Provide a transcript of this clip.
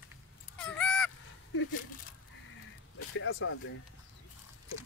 Pia sa jing.